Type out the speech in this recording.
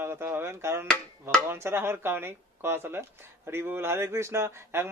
হবেন, কারণ ভগবান ছাড়া আমার কাউ নেই। কওয়া চলে। হরি বল, হরে কৃষ্ণ। এক।